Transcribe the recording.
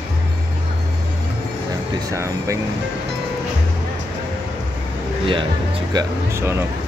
Yang di samping ya juga sono.